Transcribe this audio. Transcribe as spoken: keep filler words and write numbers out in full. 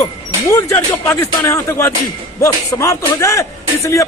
मूल जड़ जो पाकिस्तान है आतंकवाद की, वो समाप्त हो जाए। इसलिए।